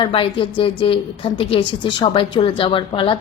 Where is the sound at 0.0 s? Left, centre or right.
Left.